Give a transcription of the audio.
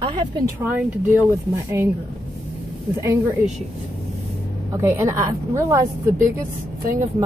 I have been trying to deal with my anger, with anger issues. Okay, and I realized the biggest thing of